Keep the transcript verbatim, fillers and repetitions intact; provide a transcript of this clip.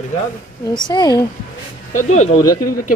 Não sei. Tá doido, valorizar aquele que.